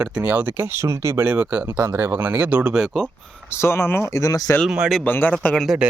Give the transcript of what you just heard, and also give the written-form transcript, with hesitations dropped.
ಕಟ್ತೀನಿ. ಯಾವುದಕ್ಕೆ? ಶುಂಠಿ ಬೆಳಿಬೇಕು ಅಂತಂದರೆ ಇವಾಗ ನನಗೆ ದುಡ್ಡು ಬೇಕು. ಸೊ ನಾನು ಇದನ್ನು ಸೆಲ್ ಮಾಡಿ ಬಂಗಾರ ತಗೊಂಡೆ.